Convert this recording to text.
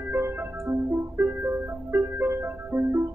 (no speech)